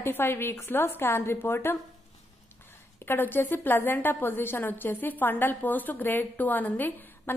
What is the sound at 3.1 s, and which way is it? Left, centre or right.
A woman's voice, left.